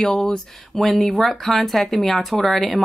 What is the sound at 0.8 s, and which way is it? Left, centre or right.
Speech, centre.